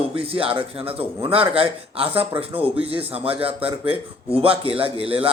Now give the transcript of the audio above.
OBC आरक्षणाचं होणार काय, असा प्रश्न ओबीसी समाजातर्फे उभा केला गेलेला.